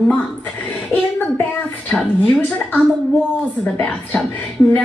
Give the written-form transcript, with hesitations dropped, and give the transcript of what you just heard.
Month. In the bathtub, use it on the walls of the bathtub.